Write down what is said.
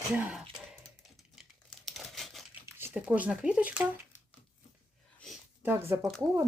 Так. Бачите, кожна квіточка так запакована.